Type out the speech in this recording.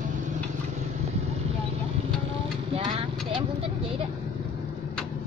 Giờ dẫn vô luôn. Dạ, thì em cũng tính vậy đó.